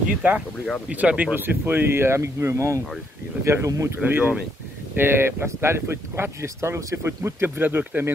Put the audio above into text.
Aqui, tá? Obrigado. E saber que você foi amigo do meu irmão, viajou muito com ele. Homem. Pra cidade, foi 4 gestões, você foi muito tempo vereador aqui também.